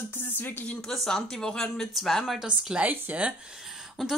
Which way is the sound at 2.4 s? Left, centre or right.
Right.